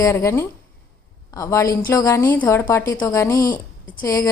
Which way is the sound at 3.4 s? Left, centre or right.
Left.